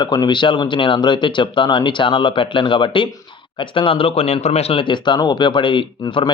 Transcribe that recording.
కొన్ని విషయాల గురించి నేను అందులో అయితే చెప్తాను. అన్ని ఛానల్లో పెట్టలేను కాబట్టి ఖచ్చితంగా అందులో కొన్ని ఇన్ఫర్మేషన్ అయితే ఇస్తాను, ఉపయోగపడే ఇన్ఫర్మేషన్.